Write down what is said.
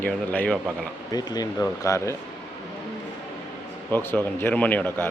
இங்கே வந்து லைவாக பார்க்கலாம். வீட்லின்ற ஒரு காரு, ஃபோக்ஸ்வேகன் ஜெர்மனியோட கார்.